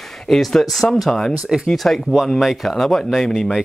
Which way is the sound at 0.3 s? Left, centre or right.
Centre.